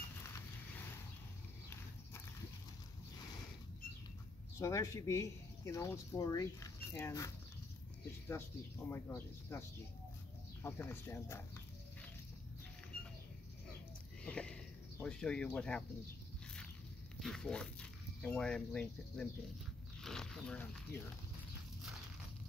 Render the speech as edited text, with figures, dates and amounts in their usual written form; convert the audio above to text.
So there she be in all its glory, and it's dusty. Oh my God, it's dusty. How can I stand that? Okay, I want to show you what happened before and why I'm limping. So let's come around here.